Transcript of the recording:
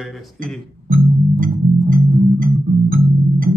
Tres y.